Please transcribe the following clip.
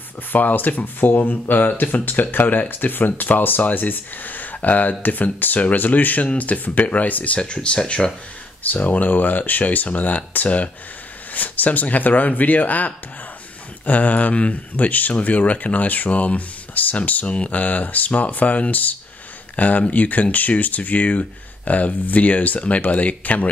Files, different form, different codecs, different file sizes, different resolutions, different bit rates, etc., etc. So I want to show you some of that. Samsung have their own video app, which some of you will recognize from Samsung smartphones. You can choose to view videos that are made by the camera.